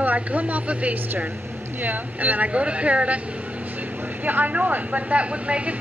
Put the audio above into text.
I come off of Eastern. Yeah. And then I go to Paradise. Yeah, I know it, but that would make it.